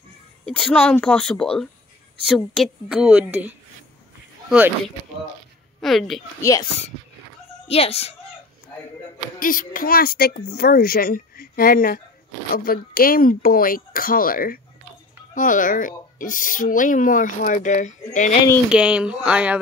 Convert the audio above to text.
It's not impossible. So get good. Good. Good. Yes. Yes. This plastic version and of a Game Boy Color is way more harder than any game I have.